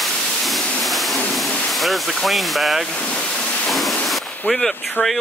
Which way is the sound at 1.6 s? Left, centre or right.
Centre.